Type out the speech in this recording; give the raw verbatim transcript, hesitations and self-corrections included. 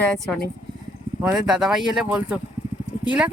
আছে অনেক। আমাদের দাদাভাই এলে বলতো তিল।